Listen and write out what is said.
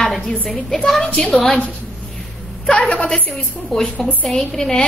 Nada disso. Ele estava mentindo antes. Claro que aconteceu isso com o post, como sempre, né?